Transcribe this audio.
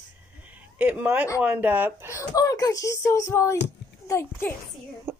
It might wind up. Oh my god, she's so small. I can't see her.